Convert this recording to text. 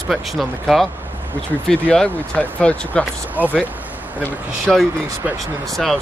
Inspection on the car, which we video, we take photographs of it, and then we can show you the inspection in the sales.